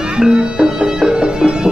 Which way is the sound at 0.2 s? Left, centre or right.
Right.